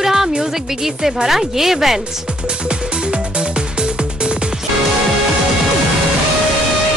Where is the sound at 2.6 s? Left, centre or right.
Right.